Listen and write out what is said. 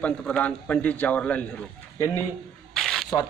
पंतप्रधान पंडित जवाहरलाल नेहरू यांनी.